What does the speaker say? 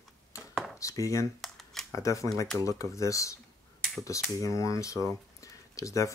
Spigen. I definitely like the look of this with the Spigen one, so there's definitely